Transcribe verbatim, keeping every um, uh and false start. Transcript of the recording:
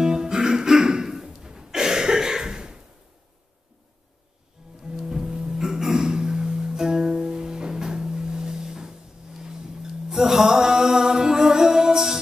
The hot royal.